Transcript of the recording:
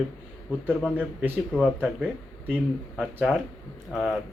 উত্তরবঙ্গে বেশি প্রভাব থাকবে 3 আর 4 আর।